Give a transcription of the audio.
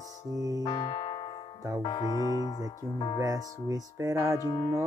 Sei, talvez é que o universo espera de nós.